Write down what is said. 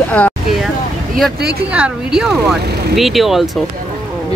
You're taking our video or what? Video also.